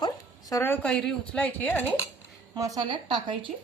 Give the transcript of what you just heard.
सरळ कैरी उचलायची आणि मसाल्यात टाकायची.